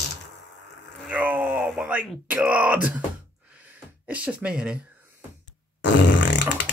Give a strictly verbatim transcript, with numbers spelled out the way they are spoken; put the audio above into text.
Oh my god! It's just me in here.